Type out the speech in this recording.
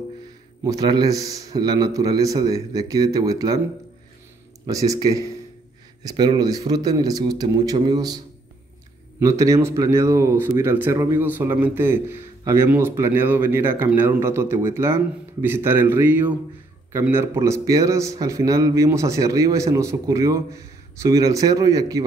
Mostrarles la naturaleza de aquí de Tehuetlán. Así es que espero lo disfruten y les guste mucho, amigos. No teníamos planeado subir al cerro, amigos, solamente habíamos planeado venir a caminar un rato a Tehuetlán, visitar el río, caminar por las piedras. Al final vimos hacia arriba y se nos ocurrió subir al cerro y aquí